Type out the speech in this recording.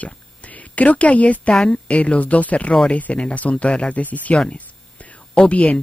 Creo que ahí están los dos errores en el asunto de las decisiones. O bien,